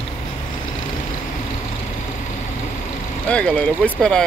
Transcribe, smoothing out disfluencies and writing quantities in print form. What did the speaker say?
É, galera, eu vou esperar.